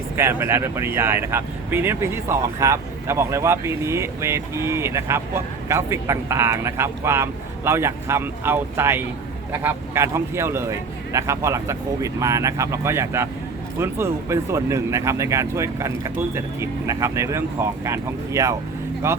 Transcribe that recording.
แกรนด์ไปแล้วโดยปริยายนะครับ ปีนี้เป็นปีที่ 2 ครับแต่บอกเลยว่าปีนี้เวทีนะครับพวกกราฟิกต่างๆนะครับ ความเราอยากทำเอาใจนะครับการท่องเที่ยวเลยนะครับ พอหลังจากโควิดมานะครับ เราก็อยากจะฟื้นฟูเป็นส่วนหนึ่งนะครับในการช่วยกันกระตุ้นเศรษฐกิจนะครับในเรื่องของการท่องเที่ยวก็